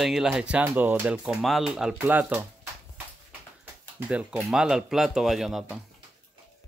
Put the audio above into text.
Irlas echando del comal al plato. Del comal al plato va Jonathan.